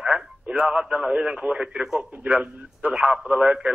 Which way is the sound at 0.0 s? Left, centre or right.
Right.